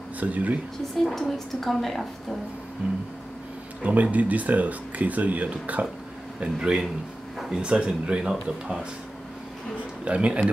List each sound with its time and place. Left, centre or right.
0.2 s speech: right
1.0 s a woman's voice: centre
3.8 s speech: right
6.4 s speech: centre
10.0 s speech: right